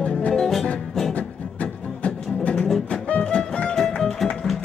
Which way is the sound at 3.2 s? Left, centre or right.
Left.